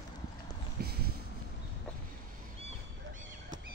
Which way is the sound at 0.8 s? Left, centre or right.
Right.